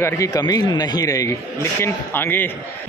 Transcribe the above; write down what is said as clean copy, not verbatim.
की कमी नहीं रहेगी। लेकिन आगे।